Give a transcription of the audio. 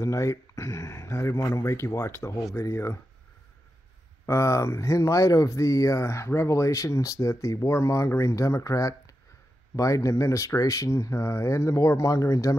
The night. I didn't want to make you watch the whole video. In light of the revelations that the warmongering Democrat Biden administration and the warmongering